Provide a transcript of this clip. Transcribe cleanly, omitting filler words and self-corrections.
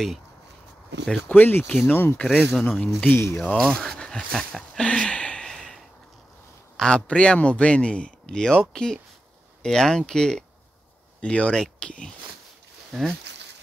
Per quelli che non credono in Dio, apriamo bene gli occhi e anche gli orecchi.